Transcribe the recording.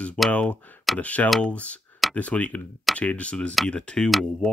As well for the shelves. This one you can change so there's either 2 or